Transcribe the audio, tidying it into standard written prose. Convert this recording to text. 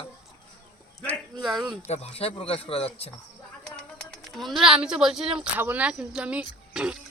দারুণ। এটা ভাষায় প্রকাশ করা যাচ্ছে না। বন্ধুরা, আমি তো বলছিলাম খাবো না, কিন্তু আমি।